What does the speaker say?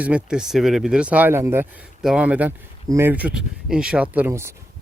Hizmet de size verebiliriz. Halen de devam eden mevcut inşaatlarımız.